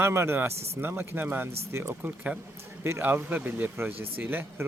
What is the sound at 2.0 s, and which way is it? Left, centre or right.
Speech, right.